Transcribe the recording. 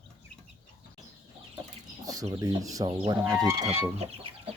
สวัสดีเสาร์วันอาทิตย์ครับผม